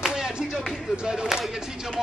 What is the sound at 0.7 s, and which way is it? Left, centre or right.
Speech, centre.